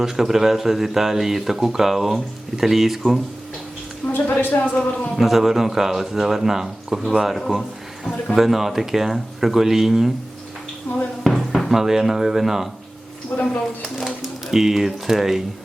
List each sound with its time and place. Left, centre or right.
0.0 s speech: centre
4.3 s speech: left
5.1 s speech: centre
10.9 s speech: left
11.2 s music: centre
11.7 s speech: centre
13.3 s speech: centre
14.4 s speech: centre